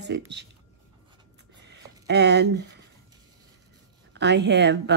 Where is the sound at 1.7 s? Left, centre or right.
Right.